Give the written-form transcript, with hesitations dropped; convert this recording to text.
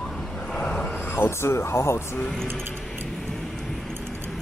好吃，好好吃。